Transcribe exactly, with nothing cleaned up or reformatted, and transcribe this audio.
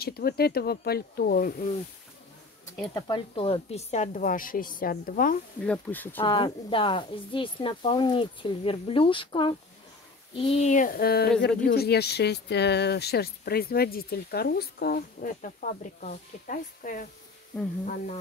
Значит, вот этого пальто, это пальто пятьдесят два шестьдесят два. Для пышечек, а, да? Да, здесь наполнитель верблюжка и э, верблюжья шерсть, э, шерсть производитель Каруска. Это фабрика китайская. Угу. Она.